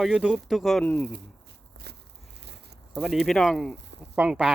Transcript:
YouTube ทุกคน สวัสดีพี่น้องป้องปา